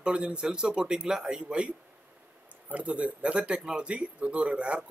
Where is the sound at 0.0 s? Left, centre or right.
Centre.